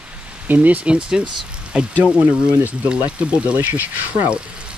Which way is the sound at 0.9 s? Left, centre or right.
Centre.